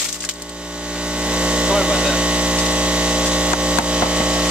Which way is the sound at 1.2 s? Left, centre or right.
Right.